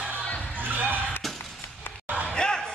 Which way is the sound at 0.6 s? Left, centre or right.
Right.